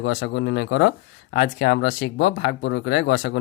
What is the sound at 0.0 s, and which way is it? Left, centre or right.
Speech, left.